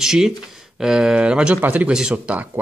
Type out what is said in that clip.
La maggior parte di questi sott'acqua.